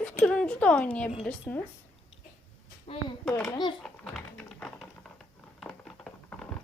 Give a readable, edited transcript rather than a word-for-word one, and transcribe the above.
Turuncu da oynayabilirsiniz. Aynen. Böyle. Dur.